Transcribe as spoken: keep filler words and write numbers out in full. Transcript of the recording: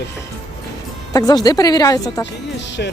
Так завжди перевіряється так. Чи є.